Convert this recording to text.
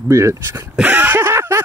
Bitch.